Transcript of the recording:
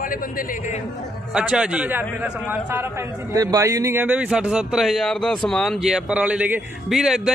वाले बंदे ले गए। अच्छा जी। 1000 रुपए का सामान सारा फैंसी। ते बाई नहीं कहते भी 60-70 हज़ार का सामान जयपुर वाले ले गए। वीर।